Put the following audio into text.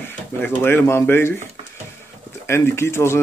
Ik ben echt al de hele maand bezig. En die kiet was